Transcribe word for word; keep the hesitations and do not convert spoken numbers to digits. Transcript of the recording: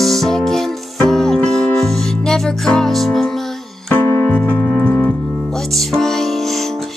Second thought never crossed my mind. What's right?